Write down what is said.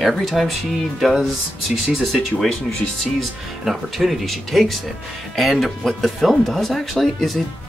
Every time she sees a situation, she sees an opportunity, she takes it. And what the film does actually is it